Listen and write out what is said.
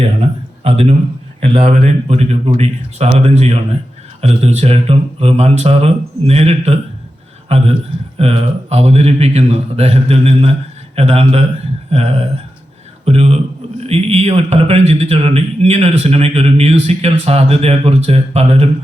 ആണ്. അതിനും എല്ലാവരെയും ഒരിക്കൽ കൂടി സ്വാഗതം ചെയ്യുകയാണ്. അത് തീർച്ചയായിട്ടും റഹ്മാൻ സാറ് നേരിട്ട് അത് അവതരിപ്പിക്കുന്നു. അദ്ദേഹത്തിൽ നിന്ന് ഏതാണ്ട് ഒരു ഈ പലപ്പോഴും ചിന്തിച്ചിട്ടുണ്ട്, ഇങ്ങനെ ഒരു സിനിമയ്ക്ക് ഒരു മ്യൂസിക്കൽ സാധ്യതയെക്കുറിച്ച് പലരും.